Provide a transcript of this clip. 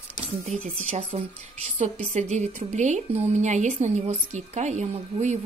Смотрите, сейчас он 659 рублей, но у меня есть на него скидка, я могу его